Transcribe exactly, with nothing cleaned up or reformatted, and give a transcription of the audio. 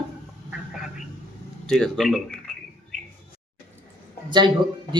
আচ্ছা আচ্ছা। ঠিক আছে, ধন্যবাদ। যাই হোক।